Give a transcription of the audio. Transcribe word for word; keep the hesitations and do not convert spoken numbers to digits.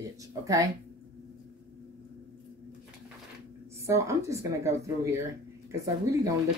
Bitch, okay? So I'm just gonna go through here because I really don't look.